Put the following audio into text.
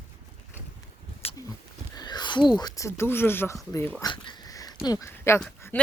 Фух, це дуже жахливо. Ну, як, не.